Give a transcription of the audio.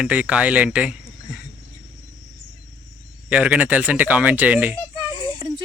ఈ కాయలు ఏంటి ఎవరికైనా తెలుసంటే కామెంట్ చేయండి.